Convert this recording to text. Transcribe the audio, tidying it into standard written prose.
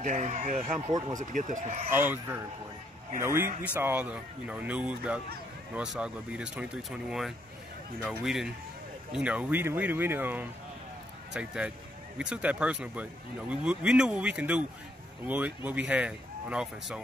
Game. How important was it to get this one? Oh, it was very important. You know, we saw all the, you know, news about Northside gonna beat us 23-21. You know, we didn't, you know, we didn't take that. We took that personal, but, you know, we knew what we can do and what we had on offense. So.